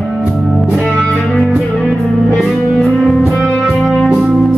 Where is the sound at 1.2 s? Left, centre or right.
Centre.